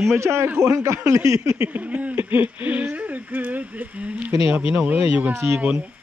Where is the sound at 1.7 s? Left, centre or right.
Right.